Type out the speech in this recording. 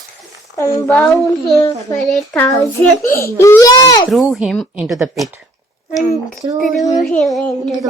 And bound him for 1,000 years. Threw him into the pit. And threw him into